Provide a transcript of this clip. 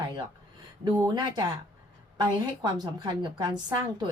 หร่หรอก ดูน่าจะ ไปให้ความสำคัญกับการสร้างตัว